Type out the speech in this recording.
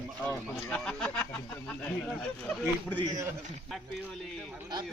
ఇప్పుడు. Happy Holi.